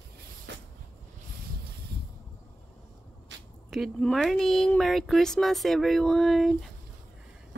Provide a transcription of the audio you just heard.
Good morning! Merry Christmas, everyone!